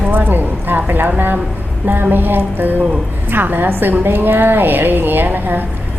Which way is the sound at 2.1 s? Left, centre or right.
Right.